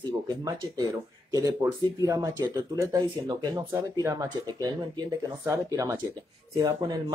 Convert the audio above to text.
Que es machetero, que de por sí tira machete, tú le estás diciendo que él no sabe tirar machete, que él no entiende que no sabe tirar machete, se va a poner